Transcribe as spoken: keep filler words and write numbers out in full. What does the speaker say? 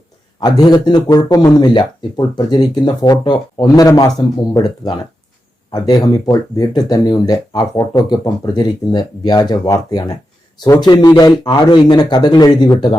അദ്ദേഹത്തിന് കുഴപ്പമൊന്നുമില്ല. ഇപ്പോൾ പ്രചരിക്കുന്ന ഫോട്ടോ ഒന്നര മാസം മുമ്പെടുത്തതാണ്. അദ്ദേഹം ഇപ്പോൾ വീട്ടിൽ തന്നെയുണ്ട്. ആ ഫോട്ടോയ്ക്കൊപ്പം പ്രചരിക്കുന്നത് വ്യാജ വാർത്തയാണ്. സോഷ്യൽ മീഡിയയിൽ ആരോ ഇങ്ങനെ കഥകൾ എഴുതി വിട്ടതാണ്.